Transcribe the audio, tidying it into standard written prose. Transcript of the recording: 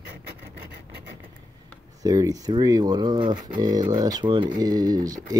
33, one off, and last one is